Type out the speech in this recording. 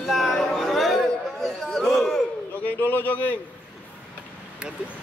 Jogging dulu, jogging. Ganti.